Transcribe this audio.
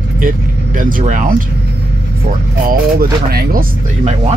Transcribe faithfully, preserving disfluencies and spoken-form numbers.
It bends around for all the different angles that you might want.